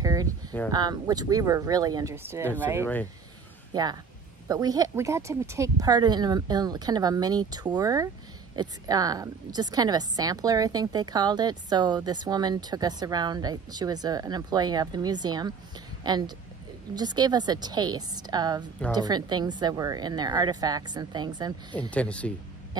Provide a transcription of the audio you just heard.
Yeah. Which we were really interested in, right? Right. Yeah. But we got to take part in kind of a mini tour. It's just kind of a sampler, I think they called it. So this woman took us around. She was an employee of the museum and just gave us a taste of different things that were in their artifacts and things. And in Tennessee.